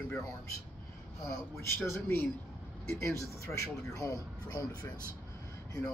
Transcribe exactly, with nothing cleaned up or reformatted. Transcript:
Bear arms, uh, which doesn't mean it ends at the threshold of your home for home defense. You know.